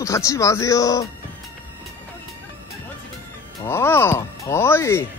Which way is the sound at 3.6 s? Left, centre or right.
Centre.